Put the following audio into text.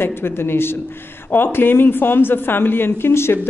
With the nation, or claiming forms of family and kinship.